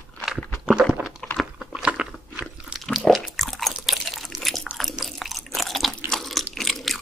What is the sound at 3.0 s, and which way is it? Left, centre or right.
Biting, centre.